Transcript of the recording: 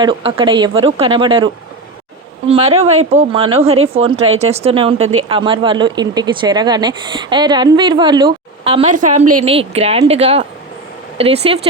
అక్కడ ఎవరూ కనబడరు. మరోవైపు మనోహరి ఫోన్ ట్రై చేస్తూనే ఉంటుంది. అమర్ వాళ్ళు ఇంటికి చేరగానే రణ్వీర్ వాళ్ళు అమర్ ఫ్యామిలీని గ్రాండ్గా రిసీవ్.